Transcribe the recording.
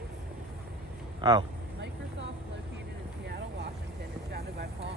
Oh. Microsoft, located in Seattle, Washington, is founded by Paul.